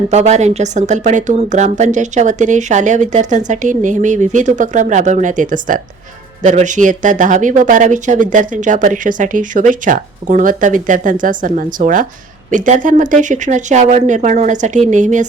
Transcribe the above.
पवार यांच्या संकल्पनेतून ग्रामपंचायतच्या वतीने शालेय विद्यार्थ्यांसाठी नेहमी विविध उपक्रम राबविण्यात येत असतात. दरवर्षी इयत्ता 10वी व 12वीच्या विद्यार्थ्यांच्या परीक्षेसाठी शुभेच्छा, गुणवत्ता विद्यार्थ्यांचा सन्मान सोहळा, विद्यार्थ्यांमध्ये शिक्षणाची आवड निर्माण होण्यासाठी नेहमी.